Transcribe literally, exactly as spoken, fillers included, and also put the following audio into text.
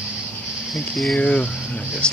Thank you. I just